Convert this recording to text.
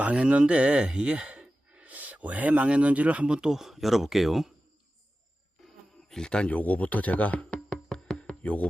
망했는데 이게 왜 망했는지를 한번 또 열어볼게요. 일단 요거부터 제가